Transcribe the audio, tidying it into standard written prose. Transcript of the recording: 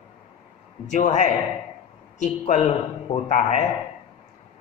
जो है इक्वल होता है।